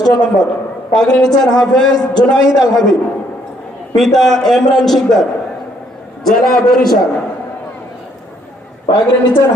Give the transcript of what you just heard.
নম্বর পাগড়ি নিচ্ছেন হাফেজ জুনাইদ আল হাবিব, পিতা এমরান শিকদার, জেলা বরিশাল। পাগড়ি নিচ্ছেন।